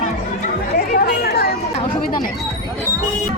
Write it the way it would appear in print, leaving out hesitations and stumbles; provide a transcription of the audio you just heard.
অসুবিধা নেই।